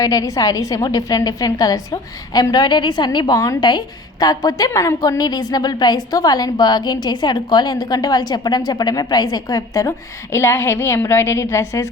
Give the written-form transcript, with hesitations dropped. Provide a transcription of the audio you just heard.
Embroidery saris ఏమో different different కలర్స్లో. Embroideries అన్నీ బాగుంటాయి. కాకపోతే మనం కొన్ని రీజనబుల్ ప్రైస్తో వాళ్ళని బార్గెన్ చేసి అడుక్కోవాలి. ఎందుకంటే వాళ్ళు చెప్పడమే ప్రైస్ ఎక్కువ చెప్తారు. ఇలా heavy embroidery dresses.